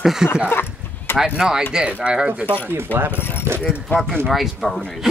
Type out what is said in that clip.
No, I did. I heard What the fuck are you blabbing about? Fucking rice burners.